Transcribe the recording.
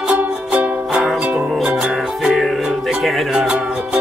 I'm gonna fill the kettle.